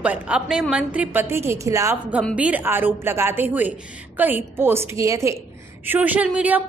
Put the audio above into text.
पर अपने मंत्री पति के खिलाफ गंभीर आरोप लगाते हुए कई पोस्ट किए थे। Social media.